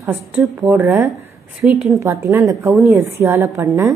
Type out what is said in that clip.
First போடுற ஸ்வீட்டுன்னு பார்த்தீங்கன்னா இந்த கவுனி அரிசியால் பண்ண.